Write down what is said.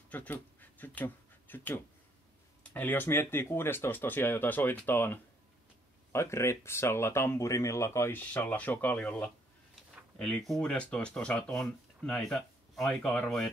Eli jos miettii 16 osia, jota soitetaan vaikka repsalla, tamburimilla, kaissalla, chokaljolla. Eli 16 osat on näitä aika-arvoja.